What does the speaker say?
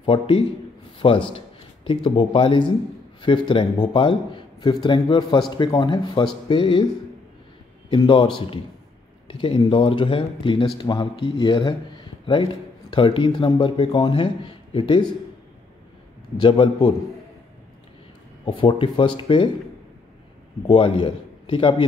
41st, ठीक। तो Bhopal is in 5th rank, Bhopal 5th rank पे। और फर्स्ट पे कौन है? फर्स्ट पे is Indore city, ठीक है। इंदौर जो है क्लीनेस्ट वहाँ की एयर है, right. 13th number पे कौन है? It is Jabalpur. और 41st पे ग्वालियर, ठीक है। आप ये